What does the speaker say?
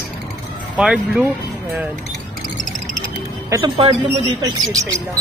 Far blue. Ayan. Itong far blue mo dito, split tail lang.